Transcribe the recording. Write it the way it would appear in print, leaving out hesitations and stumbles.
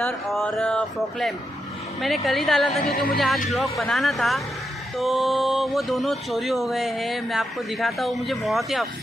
और fog lamp मैंने कल ही डाला था क्योंकि मुझे आज ब्लॉग बनाना था, तो वो दोनों चोरी हो गए हैं। मैं आपको दिखाता हूँ, मुझे बहुत ही।